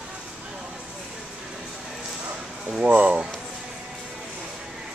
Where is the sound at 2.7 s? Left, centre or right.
Right.